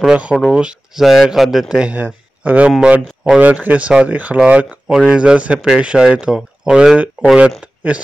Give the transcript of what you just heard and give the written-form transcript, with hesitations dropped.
अपना खुलूस ज़ाया कर देते हैं। अगर मर्द औरत के साथ इखलाक और इज़्ज़त से पेश आए तो औरत इस।